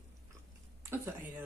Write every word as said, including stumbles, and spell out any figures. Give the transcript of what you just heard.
It's an eight.